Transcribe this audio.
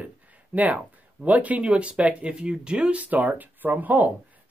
Now, what can you expect if you do start from home?